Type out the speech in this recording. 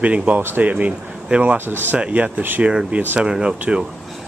Beating Ball State. I mean, they haven't lost a set yet this year and being 7-0 too.